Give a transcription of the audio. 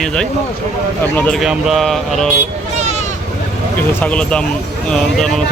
নিয়ে যাই। আপনাদেরকে আমরা আরও কিছু ছাগলের দাম জানানোর।